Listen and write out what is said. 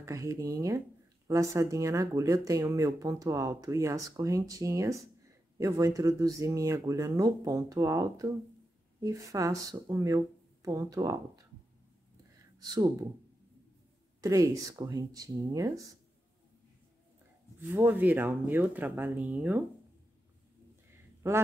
Carreirinha, laçadinha na agulha. Eu tenho o meu ponto alto e as correntinhas, eu vou introduzir minha agulha no ponto alto e faço o meu ponto alto. Subo 3 correntinhas, vou virar o meu trabalhinho.